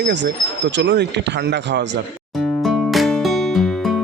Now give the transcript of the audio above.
গেছে। তো চলুন একটি ঠান্ডা খাওয়া যাক।